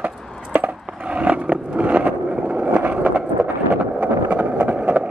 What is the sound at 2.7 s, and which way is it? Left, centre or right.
Skateboard, right.